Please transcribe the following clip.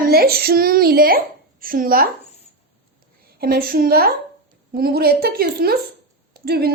Şunun ile şunla hemen şunla bunu buraya takıyorsunuz. Dürbün.